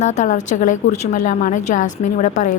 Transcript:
തളർച്ചകളെ കുറിച്ചുമെല്ലാമാണ് Jasmine ഇവിടെ പറയുന്നത്.